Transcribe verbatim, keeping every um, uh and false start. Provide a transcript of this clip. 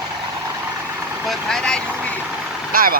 เปิดท้ายได้อยู่พี่ ได้ปะ